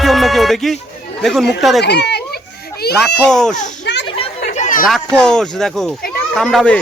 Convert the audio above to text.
অন্য কেউ দেখি, দেখুন মুখটা দেখুন, রাক্ষস রাক্ষস, দেখো কামড়াবে।